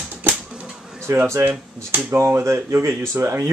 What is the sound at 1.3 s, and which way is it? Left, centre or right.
Speech, right.